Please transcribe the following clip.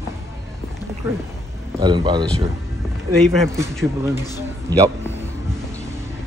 I agree. I didn't buy this year. They even have Pikachu balloons. Yep.